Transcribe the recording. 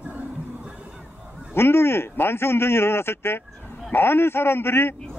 운동이, 만세운동이 일어났을 때 많은 사람들이